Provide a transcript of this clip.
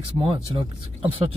6 months. You know, I'm such